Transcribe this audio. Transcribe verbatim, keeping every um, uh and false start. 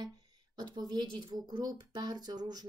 Odpowiedzi dwóch grup, bardzo różne.